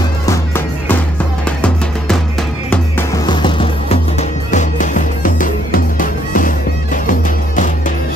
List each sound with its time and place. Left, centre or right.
2.7 s music: centre; by 7.0 s left